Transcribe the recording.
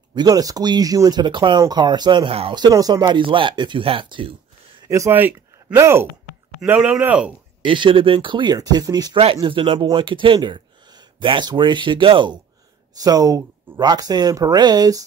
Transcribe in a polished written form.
We're going to squeeze you into the clown car somehow. Sit on somebody's lap if you have to. It's like, no, no, no, no. It should have been clear. Tiffany Stratton is the number one contender. That's where it should go. So Roxanne Perez